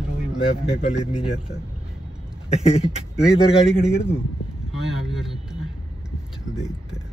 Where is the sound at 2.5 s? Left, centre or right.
Left.